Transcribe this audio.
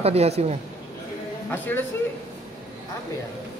Tadi hasilnya? Hasilnya sih apa ya?